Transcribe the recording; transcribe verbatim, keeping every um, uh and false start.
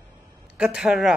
Kathara.